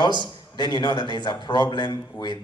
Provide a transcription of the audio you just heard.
Then you know that there is a problem with.